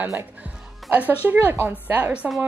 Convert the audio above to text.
Like, especially if you're like on set or